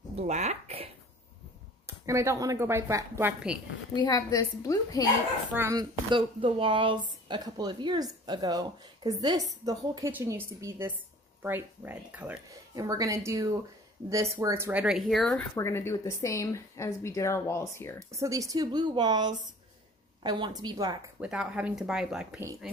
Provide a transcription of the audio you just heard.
Black. And I don't want to go buy black paint. We have this blue paint from the walls a couple of years ago, because the whole kitchen used to be this bright red color. And we're going to do this where it's red right here. We're going to do it the same as we did our walls here. So these two blue walls, I want to be black without having to buy black paint.